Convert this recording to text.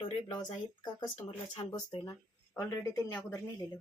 कटोरी ब्लाऊज आहे, इतका कस्टमरला छान बसतोय ना. ऑलरेडी त्यांनी अगोदर नेलेले.